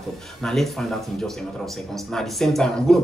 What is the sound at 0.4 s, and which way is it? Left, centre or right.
Speech, centre.